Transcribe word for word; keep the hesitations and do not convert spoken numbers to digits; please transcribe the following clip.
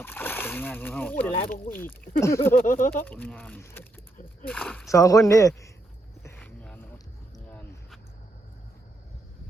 ผลงานของเรา กูเดี๋ยวไล่กูอีก ผลงาน สองคนนี่ ผลงานนะครับผลงาน